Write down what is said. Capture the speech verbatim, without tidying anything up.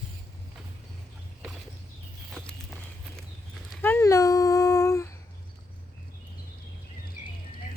Hello.